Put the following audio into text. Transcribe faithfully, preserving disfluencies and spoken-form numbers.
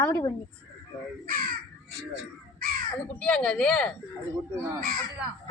Comedy பண்ணுச்சு. அது குட்டியாங்க அது. அது குட்டி தான்.